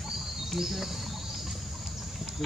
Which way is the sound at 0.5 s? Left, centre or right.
Centre.